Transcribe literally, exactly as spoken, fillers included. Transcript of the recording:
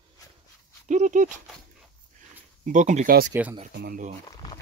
Turutut. Un poco complicado si quieres andar tomando.